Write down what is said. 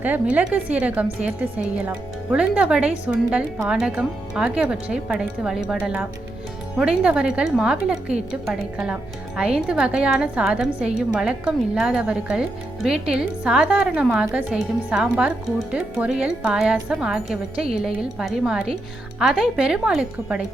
மிளகு சீரகம் சேர்த்து செய்யலாம். உளுந்தவடை, சுண்டல், பானகம் ஆகியவற்றை படைத்து வழிபடலாம். முடிந்தவர்கள் மாவிளக்கு இட்டு படைக்கலாம். 5 வகையான சாதம் செய்யும் வழக்கம் இல்லாதவர்கள் வீட்டில் சாதாரணமாக செய்யும் சாம்பார், கூட்டு, பொரியல், பாயாசம் ஆகியவற்றை இலையில் பரிமாறி அதை பெருமாளுக்கு படைத்து.